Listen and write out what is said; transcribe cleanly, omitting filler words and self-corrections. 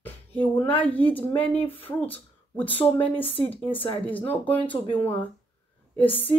He will not yield many fruits with so many seed inside. It's not going to be one. A seed.